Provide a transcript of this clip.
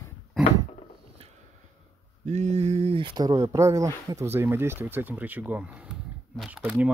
И второе правило — это взаимодействие вот с этим рычагом. Значит, поднимаем.